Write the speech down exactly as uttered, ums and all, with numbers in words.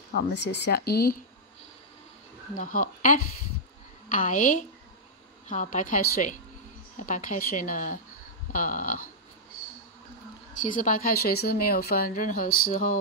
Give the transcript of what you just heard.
好，我们写下 E，然后 F I，好，白开水，白开水呢，呃，其实白开水是没有分任何时候。